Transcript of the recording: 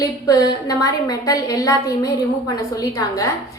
Clip இந்த மாதிரி metal எல்லாத்தையுமே ரிமூவ் பண்ண சொல்லிட்டாங்க.